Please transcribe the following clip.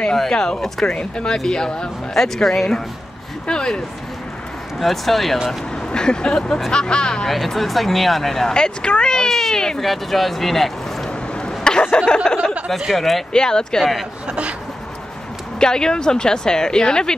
All right, cool. Go. It's green. It might be yellow. But it's green. No, it is. No, it's totally yellow. Right? It looks like neon right now. It's green! Oh, shit, I forgot to draw his V-neck. That's good, right? Yeah, that's good. All right. Got to give him some chest hair, even if he